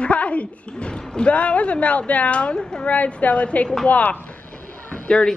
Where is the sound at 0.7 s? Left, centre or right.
Left.